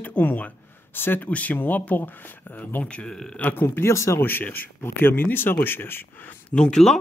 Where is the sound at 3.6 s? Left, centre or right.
Left.